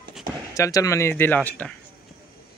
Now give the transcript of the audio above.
चल चल Manish the last.